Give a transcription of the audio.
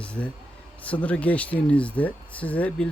Sınırı geçtiğinizde size.